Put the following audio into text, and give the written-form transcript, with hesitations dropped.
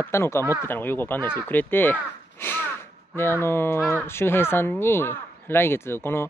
ったのか持ってたのかよくわかんないですけど、くれて、で、周平さんに来月この